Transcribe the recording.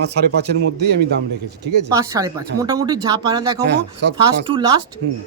5-5.5-এর মধ্যেই আমি দাম রেখেছি, ঠিক আছে? 5-5.5 মোটামুটি যা পায়রা দেখাবো হ্যাঁ, সব first to last.